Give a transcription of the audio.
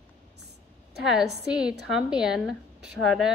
Sí, también